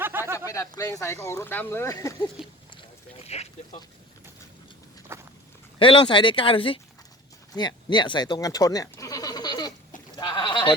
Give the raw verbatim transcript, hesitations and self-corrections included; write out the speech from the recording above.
ถ้าจะไปดัดแปลงใส่ก็ออกรถดำเลย เฮ้ย ลองใส่เดก้าดูสิ เนี่ย เนี่ย ใส่ตรงกันชนเนี่ย ได้